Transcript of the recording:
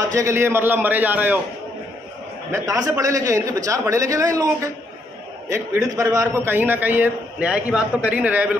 मुआवजे के लिए मतलब मरे जा रहे हो। मैं कहाँ से पढ़े लिखे, इनके विचार पढ़े लिखे हैं इन लोगों के। एक पीड़ित परिवार को कहीं ना कहीं न्याय की बात तो कर ही नहीं रहे।